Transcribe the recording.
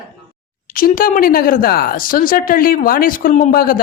ಚಿಂತಾಮಣಿ ನಗರದ ಸುನ್ಸಟ್ಟಳ್ಳಿ ವಾಣಿ ಸ್ಕೂಲ್ ಮುಂಭಾಗದ.